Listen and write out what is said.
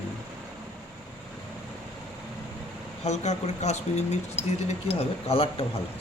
হালকা করে কাশ্মীরি মির্চ দিয়ে দিলে কী হবে, কালারটা ভালো।